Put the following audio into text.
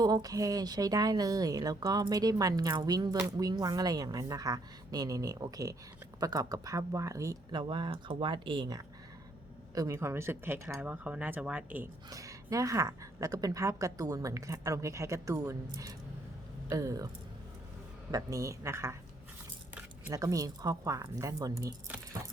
โอเคใช้ได้เลยแล้วก็ไม่ได้มันเงาวิ่งเวิงวิ่งวังอะไรอย่างนั้นนะคะนี่นี่นี่โอเค ประกอบกับภาพวาดเฮ้ยเราว่าเขาวาดเองอะ เออมีความรู้สึกคล้ายๆว่าเขาน่าจะวาดเอง เนี่ยค่ะ แล้วก็เป็นภาพการ์ตูนเหมือนอารมณ์คล้ายๆการ์ตูน เออ แบบนี้นะคะ แล้วก็มีข้อความด้านบนนี้